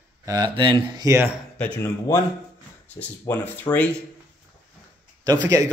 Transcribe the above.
Then here, bedroom number one. So this is one of three. Don't forget, we've